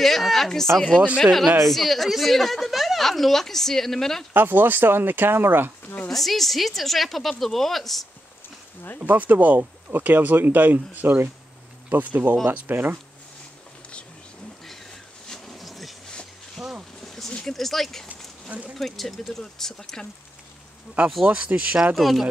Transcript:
Yeah, I can see it in the I've lost mirror. I it now. can see it. You see it in the mirror? I know, I can see it in the mirror. I've lost it on the camera. I can see his head, it's right up above the wall. It's Right. Above the wall. Okay, I was looking down, sorry. Above the wall, that's better. Oh. It's like, I point to it by the road so I can. I've lost his shadow now.